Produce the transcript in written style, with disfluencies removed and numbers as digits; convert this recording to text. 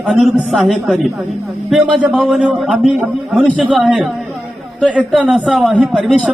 अनुरूप सहाय्य करील. प्रिय माझ्या भावानो, आम्ही मनुष्य जो आहे तो एकटा नसावा ही परमेश्वर.